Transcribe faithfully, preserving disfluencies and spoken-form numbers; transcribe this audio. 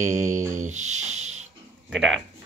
Gedan.